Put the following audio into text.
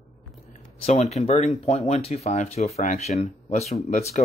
So when converting 0.125 to a fraction, let's go